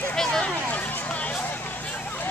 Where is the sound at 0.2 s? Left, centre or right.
Centre.